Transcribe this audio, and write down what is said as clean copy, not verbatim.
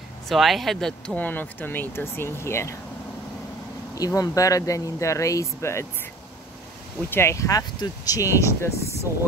So I had a ton of tomatoes in here, even better than in the raised beds, which I have to change the soil.